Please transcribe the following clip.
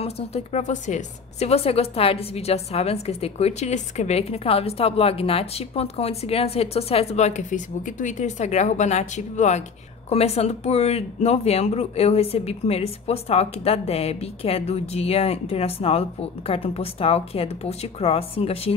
Mostrando tudo aqui pra vocês. Se você gostar desse vídeo, já sabe, não esqueça de curtir e se inscrever aqui no canal, visitar o blog nathchip.com e seguir nas redes sociais do blog, que é Facebook, Twitter, Instagram, @nathchipblog. Começando por novembro, eu recebi primeiro esse postal aqui da Deb, que é do Dia Internacional do Cartão Postal, que é do Post Crossing. Eu achei